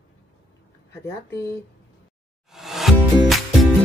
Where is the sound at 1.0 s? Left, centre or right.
Centre.